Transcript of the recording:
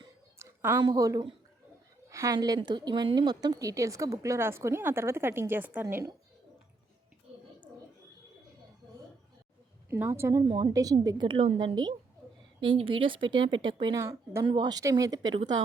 Arm hole, hand length ఇవన్నీ మొత్తం డీటెయిల్స్గా బుక్లో రాసుకొని ఆ తర్వాత కటింగ్ చేస్తాను నేను. నా ఛానల్ మానిటైజేషన్ దగ్గరలో ఉందండి. నేను వీడియోస్ పెట్టినా పెట్టకపోయినా దాని వాచ్ టైం అయితే పెరుగుతూ.